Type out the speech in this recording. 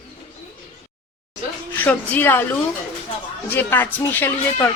সবজির আলু, যে পাঁচমিশালি যে তরকারি।